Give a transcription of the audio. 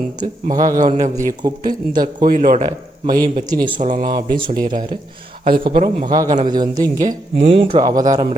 வந்து மகா கணபதியை கூப்பிட்டு இந்த கோயிலோட மகிமை பற்றி நீ சொல்லலாம் அப்படின்னு சொல்லிடுறாரு. அதுக்கப்புறம் மகா கணபதி வந்து இங்கே 3 அவதாரம்.